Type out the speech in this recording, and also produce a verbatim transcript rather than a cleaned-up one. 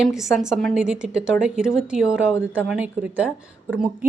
M Kisan Samman நிதி திட்டத்தோட இருபத்தி ஓராவது தவணை குறித்த ஒரு முக்கிய.